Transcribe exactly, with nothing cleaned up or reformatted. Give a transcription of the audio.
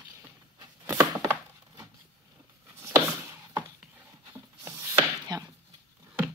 Her.